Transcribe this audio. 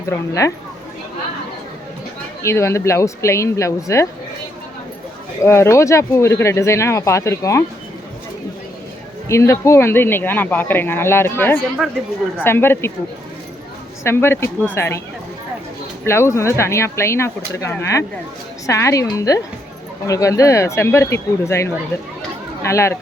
பேக்ரவுண்டில் இது வந்து blouse, plain blouse. ரோஜா பூ இருக்கிற டிசைன்லாம் நம்ம பார்த்துருக்கோம். இந்த பூ வந்து இன்றைக்கி தான் நான் பார்க்குறேங்க. நல்லா இருக்கு. செம்பருத்தி பூ, செம்பருத்தி பூ சாரி. ப்ளவுஸ் வந்து தனியாக ப்ளைனாக கொடுத்துருக்காங்க. சாரீ வந்து உங்களுக்கு வந்து செம்பருத்தி பூ டிசைன் வருது. நல்லா இருக்கு.